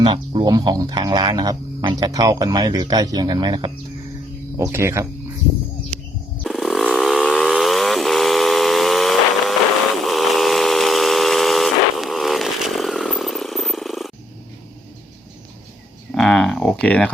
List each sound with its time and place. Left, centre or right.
0.0 s speech: right
6.4 s vehicle: centre
10.1 s steam whistle: centre
16.1 s a sound: centre